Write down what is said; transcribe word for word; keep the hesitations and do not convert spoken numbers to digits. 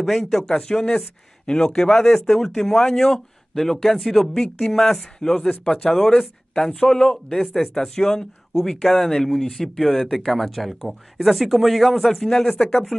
veinte ocasiones en lo que va de este último año, de lo que han sido víctimas los despachadores tan solo de esta estación ubicada en el municipio de Tecamachalco. Es así como llegamos al final de esta cápsula.